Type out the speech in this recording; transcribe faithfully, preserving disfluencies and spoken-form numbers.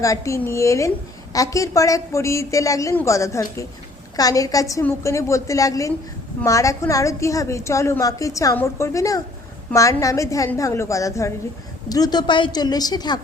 গাঁটি নিয়ে এলেন, একের পর এক পরিয়ে দিতে লাগলেন গদাধরকে। কানের কাছে মুখ এনে বলতে লাগলেন, মার এখন আরতি হবে, চলো মাকে চামর করবে না? মার নামে ধ্যান ভাঙল গদাধরের। দ্রুত পায়ে চলল সে ঠাকুর।